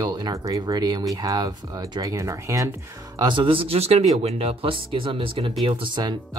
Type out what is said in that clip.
In our grave already, and we have a dragon in our hand. So this is just going to be a Winda, plus Schism is going to be able to send,